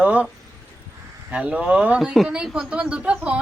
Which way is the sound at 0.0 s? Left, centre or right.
Right.